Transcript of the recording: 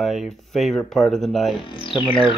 My favorite part of the night is coming over.